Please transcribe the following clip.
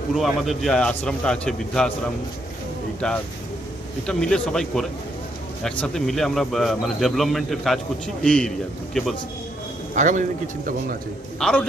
পুরো আমাদের যে আশ্রমটা আছে, বৃদ্ধাশ্রম, এটা মিলে সবাই করে, একসাথে মিলে আমরা মানে ডেভেলপমেন্টের কাজ করছি এই এরিয়া কেবল। আগামী দিনে কি চিন্তা ভাবনা আছে? আরও।